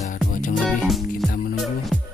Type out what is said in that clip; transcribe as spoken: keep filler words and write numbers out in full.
Dua jam lebih kita menunggu.